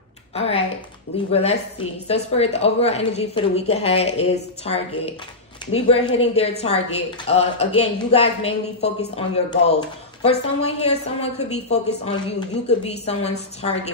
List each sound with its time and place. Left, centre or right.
0.3 s speech: centre